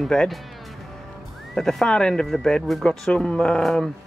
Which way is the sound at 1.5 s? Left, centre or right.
Centre.